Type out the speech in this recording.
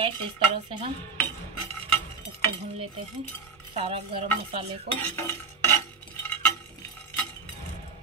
इस तरह से हम इसको भून लेते हैं सारा गरम मसाले को।